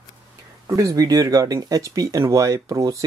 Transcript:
Today's video regarding HP Envy Pro